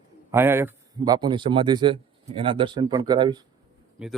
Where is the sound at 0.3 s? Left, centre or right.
Centre.